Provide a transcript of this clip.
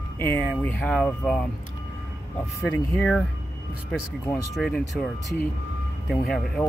And we have a fitting here. It's basically going straight into our T. Then we have an L.